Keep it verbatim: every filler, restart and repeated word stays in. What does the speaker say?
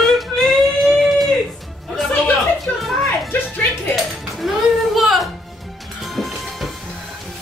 Please! So you take your time. Just drink it. No.